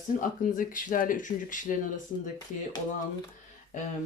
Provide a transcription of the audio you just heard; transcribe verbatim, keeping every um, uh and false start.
Aklınızdaki kişilerle üçüncü kişilerin arasındaki olan e,